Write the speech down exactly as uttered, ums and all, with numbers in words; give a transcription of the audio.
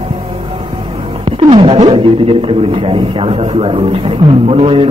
జీవిత చరిత్ర గురించి కానీ, శ్యామశాస్త్రి వారి గురించి కానీ సంపూర్ణమైన.